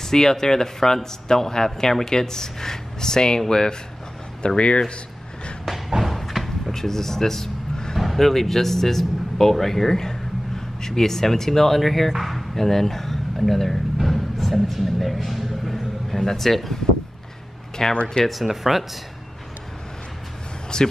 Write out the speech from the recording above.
See up there, the fronts don't have camber kits. Same with the rears, which is this literally just this bolt right here. Should be a 17 mil under here, and then another 17 in there. And that's it. Camber kits in the front. Super.